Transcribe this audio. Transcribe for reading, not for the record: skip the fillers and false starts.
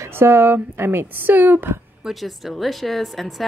So I made soup, which is delicious, and